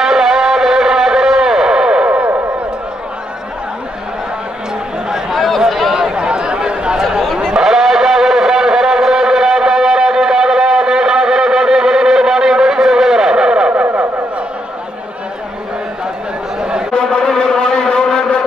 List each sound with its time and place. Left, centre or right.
0.0 s music: centre
5.7 s a sound: centre
6.1 s chatter: right
7.0 s chatter: centre
7.6 s a sound: centre
13.7 s vehicle: right
16.9 s music: left